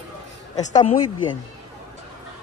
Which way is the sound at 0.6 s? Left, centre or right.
Centre.